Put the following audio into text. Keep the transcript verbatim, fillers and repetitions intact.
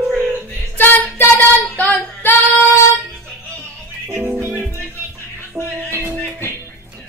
Dun dun dun dun dun!